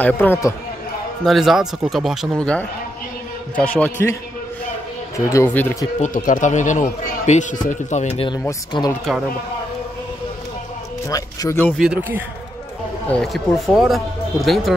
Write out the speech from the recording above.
Aí pronto, ó. Finalizado, só colocar a borracha no lugar. Encaixou aqui. Joguei o vidro aqui. Puta, o cara tá vendendo peixe, será que ele tá vendendo? Ele é mó escândalo do caramba. Deixa eu erguer o vidro aqui. É, aqui por fora, por dentro,